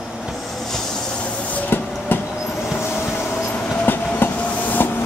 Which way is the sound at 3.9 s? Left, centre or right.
Left.